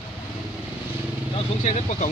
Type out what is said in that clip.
Cho xuống xe nước qua cổng.